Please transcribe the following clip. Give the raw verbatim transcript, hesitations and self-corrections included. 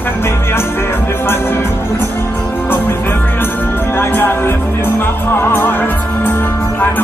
And maybe I'm damned if I do. But with every other beat I got left in my heart, I know.